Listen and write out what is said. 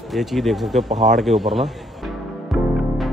ये चीज़ देख सकते हो पहाड़ के ऊपर ना।